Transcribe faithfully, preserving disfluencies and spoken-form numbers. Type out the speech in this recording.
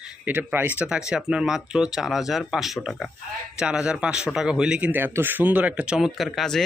এটা প্রাইসটা থাকছে আপনার মাত্র চার হাজার পাঁচশো টাকা। চার হাজার পাঁচশো টাকা হইলে কিন্তু এত সুন্দর একটা চমৎকার কাজে।